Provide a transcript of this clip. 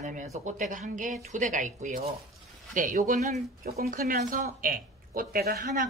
많으면서 꽃대가 한 개, 두 대가 있고요. 네, 요거는 조금 크면서 예, 꽃대가 하나가.